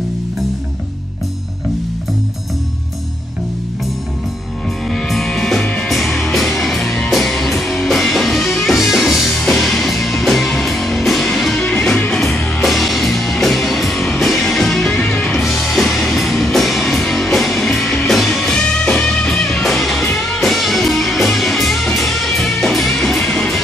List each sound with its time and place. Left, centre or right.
4.8 s music: centre
11.7 s music: centre
12.6 s music: centre
15.0 s music: left
15.4 s music: centre
18.4 s music: centre